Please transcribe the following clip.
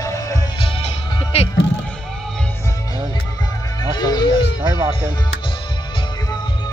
Okay, yes, start walking.